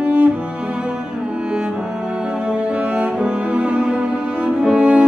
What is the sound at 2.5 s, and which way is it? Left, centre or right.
Music, right.